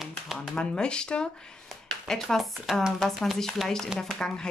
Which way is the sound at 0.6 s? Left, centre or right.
Centre.